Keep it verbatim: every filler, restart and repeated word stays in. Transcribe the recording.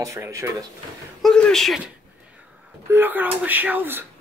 Almost forgot to show you this. Look at this shit. Look at all the shelves.